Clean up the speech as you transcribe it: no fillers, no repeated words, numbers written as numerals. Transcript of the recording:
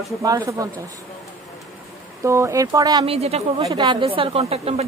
1250। তো এরপরে আমি যেটা করবো সেটা অ্যাড্রেস আর কন্ট্যাক্ট নাম্বার।